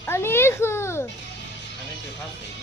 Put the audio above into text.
อันนี้คือ อันนี้คือพระสิงห์